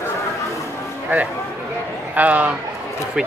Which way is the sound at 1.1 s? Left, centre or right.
Right.